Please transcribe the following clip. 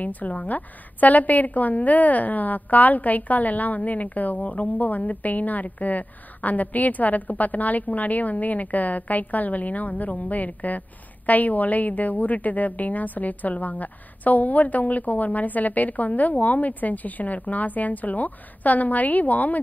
அப்படின்னு சொல்லுவாங்க. சில பேருக்கு வந்து கை கால் எல்லாம் வந்து எனக்கு ரொம்ப வந்து பெயினாக இருக்குது, அந்த பீரியட்ஸ் வர்றதுக்கு 10 நாளைக்கு முன்னாடியே வந்து எனக்கு கை கால் வலினா வந்து ரொம்ப இருக்குது, கை உழையுது உருட்டுது அப்படின்னா சொல்லிட்டு சொல்லுவாங்க. ஸோ ஒவ்வொருத்தவங்களுக்கும் ஒவ்வொரு மாதிரி. சில பேருக்கு வந்து வாமிட் சென்சேஷன் இருக்கும், நாசியான்னு சொல்லுவோம். ஸோ அந்த மாதிரி வாமிட்.